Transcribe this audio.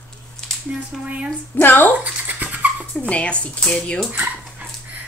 You want to smell my hands? No. Nasty kid, you.